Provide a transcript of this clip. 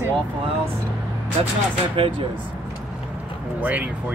Waffle House. That's not San Pedro's. We're waiting for